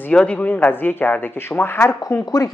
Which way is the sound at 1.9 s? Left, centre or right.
Left.